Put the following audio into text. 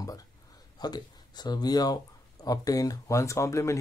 Okay, so we have obtained ones complement.